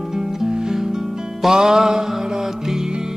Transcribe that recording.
Para ti.